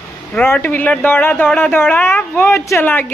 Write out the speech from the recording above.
Rottweiler दौड़ा दौड़ा दौड़ा, वो चला गया।